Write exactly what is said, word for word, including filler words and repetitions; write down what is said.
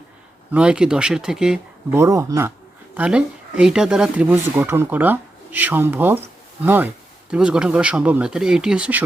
নয় কি দশের থেকে বড়? না। তাহলে এইটা দ্বারা ত্রিভুজ গঠন করা সম্ভব নয়, ত্রিভুজ গঠন করা সম্ভব নয়। তাহলে এইটি হচ্ছে।